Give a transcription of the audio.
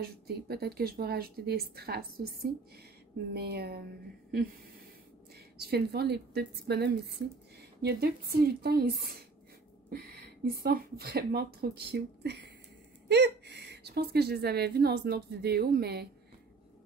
Rajouter. Peut-être que je vais rajouter des strass aussi. Mais je viens de voir les deux petits bonhommes ici. Il y a deux petits lutins ici. Ils sont vraiment trop cute. Je pense que je les avais vus dans une autre vidéo, mais.